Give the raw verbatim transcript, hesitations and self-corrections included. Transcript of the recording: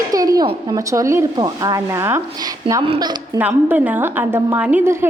தெரியும், நம்ம சொல்லியிருப்போம். ஆனால் நம்ம நம்பின அந்த மனிதர்கள்.